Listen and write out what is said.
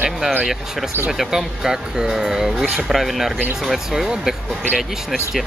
Именно я хочу рассказать о том, как лучше правильно организовать свой отдых по периодичности.